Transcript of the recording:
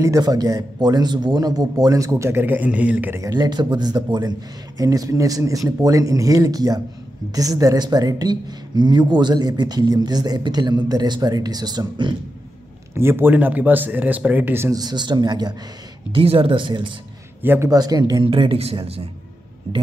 पहली दफ़ा गया है पोलेंस, वो ना वो पोलेंस को क्या करेगा, इनहेल करेगा। Let's suppose this the pollen and इसने पोलन इनहेल किया। This is the respiratory mucosal epithelium, this is the epithelium of the respiratory system. ये पोलन आपके पास रेस्पिरेटरी सिस्टम में आ गया। These are the cells, ये आपके पास क्या है, डेंड्राइटिक सेल्स हैं।